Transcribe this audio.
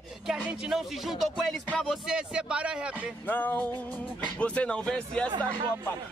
Que a gente não se juntou com eles pra você separar RAP. Não, você não vence essa Copa.